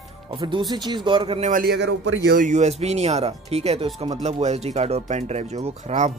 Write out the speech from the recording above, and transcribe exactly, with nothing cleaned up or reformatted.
और फिर दूसरी चीज़ गौर करने वाली, अगर ऊपर ये U S B नहीं आ रहा, ठीक है, तो इसका मतलब वो S D card और पेन ड्राइव जो है वो ख़राब।